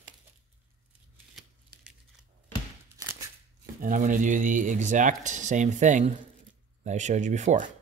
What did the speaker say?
And I'm going to do the exact same thing that I showed you before.